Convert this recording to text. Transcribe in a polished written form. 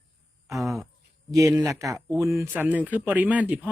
เย็นแล้วก็อุ่นส่ำหนึ่งคือปริมาณที่พอ